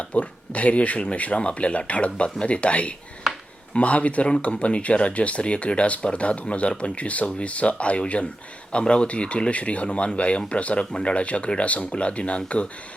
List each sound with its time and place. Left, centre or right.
0.1 s speech: left
3.3 s a sound: centre
3.8 s speech: left